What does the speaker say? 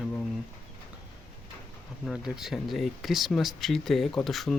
এবং আপনারা দেখছেন যে এই ক্রিসমাস ট্রিতে কত সুন্দর।